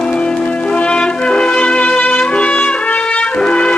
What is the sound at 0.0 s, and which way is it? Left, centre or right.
Music, centre.